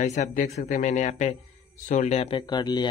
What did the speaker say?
Guys आप देख सकते हैं मैंने यहाँ पे सोल्ड यहाँ पे कर लिया।